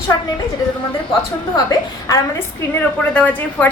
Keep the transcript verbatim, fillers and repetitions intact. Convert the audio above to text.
Shot নেবে যেটা তোমাদের পছন্দ হবে। আর আমাদের স্ক্রিনের ওপরে দেওয়া যে।